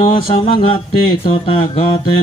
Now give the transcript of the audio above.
Samaṃ atthi tathāgatena.